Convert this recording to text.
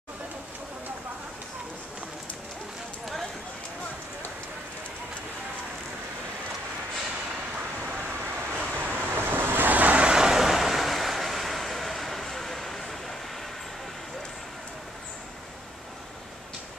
(no speech)